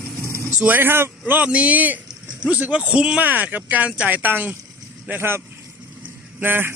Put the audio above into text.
สวยครับ รอบนี้รู้สึกว่าคุ้มมากกับการจ่ายตังค์นะครับ นะ